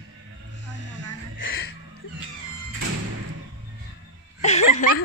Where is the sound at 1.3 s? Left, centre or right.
Left.